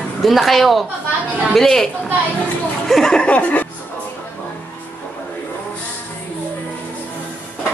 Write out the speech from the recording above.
Doon na kayo. Bili.